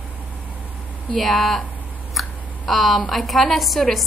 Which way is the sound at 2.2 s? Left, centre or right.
Centre.